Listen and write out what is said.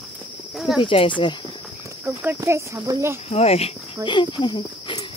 Kuti jai ase? Cockroach sabole. Hoi. Hoi.